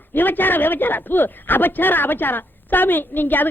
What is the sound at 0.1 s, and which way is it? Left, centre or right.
Speech, left.